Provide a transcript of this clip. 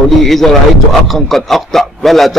إذا رأيت أخا قد أخطأ فلا.